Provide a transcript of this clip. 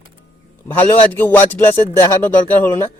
ভালো, আজকে ওয়াচ গ্লাসের দেখানো দরকার হলো না।